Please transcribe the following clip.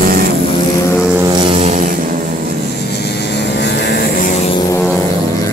(no speech)